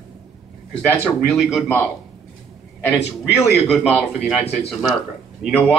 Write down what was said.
Because that's a really good model. And it's really a good model for the United States of America. You know why?